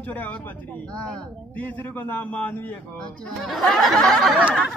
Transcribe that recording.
छोरे और बचरी। हाँ। तीसरे को नाम मानवीय को। अच्छा।